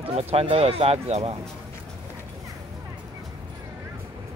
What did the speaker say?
怎么穿都有沙子，好不好？